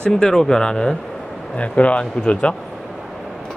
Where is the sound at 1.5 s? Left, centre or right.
Left.